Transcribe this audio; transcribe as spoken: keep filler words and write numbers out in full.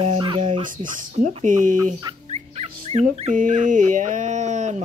Yan guys, Snoopy. Snoopy, yan.